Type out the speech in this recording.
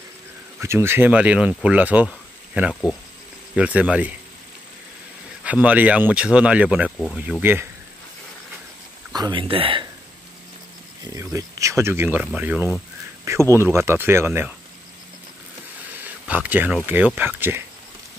그중 3마리는 골라서 해놨고 13마리, 한 마리 약 묻혀서 날려보냈고, 요게 그럼인데 요게 쳐 죽인 거란 말이에요. 요놈 표본으로 갖다 둬야겠네요. 박제 해놓을게요. 박제.